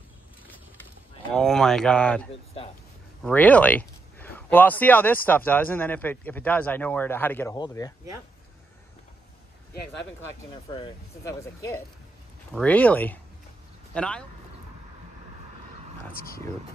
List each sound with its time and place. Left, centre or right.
1.3 s speech: centre
10.5 s speech: centre
16.1 s speech: left